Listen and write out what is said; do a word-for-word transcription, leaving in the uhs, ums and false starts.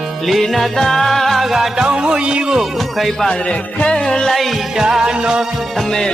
လေနတာကတောင်မိုးကြီးကိုဥခိုက်ပါတဲ့ခဲလိုက်တာနော်အမဲ။